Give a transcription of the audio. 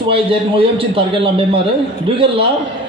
Y Z ngo yem chin target la memare, rigela.